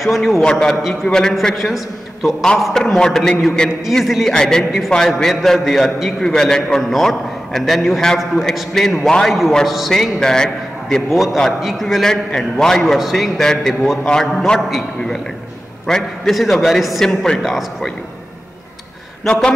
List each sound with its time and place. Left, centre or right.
0.0 s a man's voice: centre
3.8 s a man's voice: centre
17.4 s a man's voice: centre